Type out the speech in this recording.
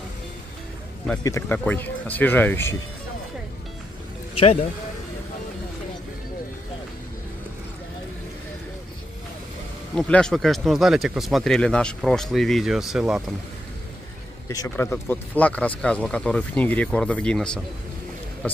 Напиток такой освежающий. Чай, да? Ну, пляж вы, конечно, узнали, те, кто смотрели наши прошлые видео с Эйлатом. Еще про этот вот флаг рассказывал, который в книге рекордов Гиннесса.